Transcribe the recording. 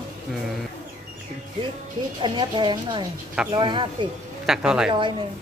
อืม พริกอันเนี้ยแพงหน่อย ครับ 150 จากเท่าไหร่ 100